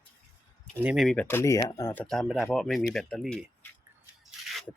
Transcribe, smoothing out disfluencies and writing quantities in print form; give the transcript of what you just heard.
อันนี้ไม่มีแบตเตอรี่ฮะสตาร์ทไม่ได้เพราะไม่มีแบตเตอรี่